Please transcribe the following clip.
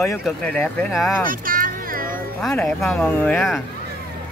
Vô cực này đẹp thế nào? Quá đẹp ha mọi người ha.